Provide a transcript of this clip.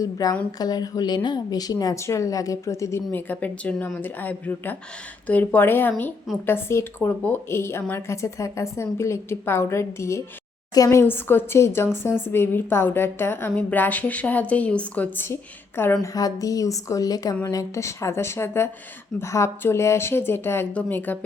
Brown colour হলে না বেশি ন্যাচারাল লাগে প্রতিদিন মেকআপের জন্য আমাদের আইব্রোটা। তো এরপরে আমি মুখটা সেট করব এই আমার কাছে থাকা সিম্পল একটি পাউডার দিয়ে। আজকে আমি ইউজ করছি এই জনসনস বেবির পাউডারটা। আমি ব্রাশের সাহায্যে ইউজ করছি, কারণ হাত দিয়ে ইউজ করলে কেমন একটা সাদা সাদা ভাব চলে আসে, যেটা একদম মেকআপের।